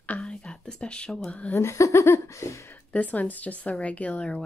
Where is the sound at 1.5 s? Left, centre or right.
Left.